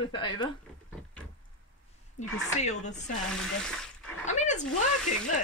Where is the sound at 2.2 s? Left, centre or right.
Centre.